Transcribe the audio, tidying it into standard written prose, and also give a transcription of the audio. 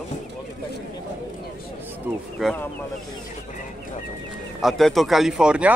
Stówkę. A te to Kalifornia?